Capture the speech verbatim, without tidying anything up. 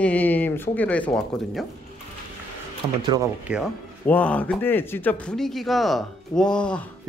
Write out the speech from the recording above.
소개로 해서 왔거든요. 한번 들어가 볼게요. 와, 근데 진짜 분위기가, 와.